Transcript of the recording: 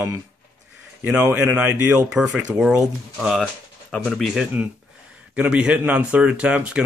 You know, in an ideal, perfect world, I'm gonna be hitting on third attempts.